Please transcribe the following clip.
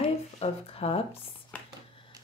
Five of Cups.